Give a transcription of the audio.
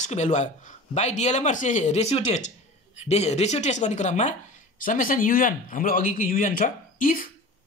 को भ्यालु आयो। By D'Alembert ratio test गर्ने क्रममा समेसन युएन, हाम्रो अघिको युएन छ, इफ.